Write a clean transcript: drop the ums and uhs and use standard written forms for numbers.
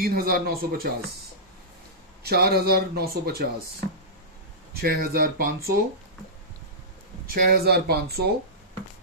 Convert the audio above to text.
3950, 4950, 6500, 6500।